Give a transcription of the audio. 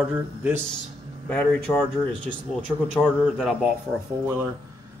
This battery charger is just a little trickle charger that I bought for a four-wheeler.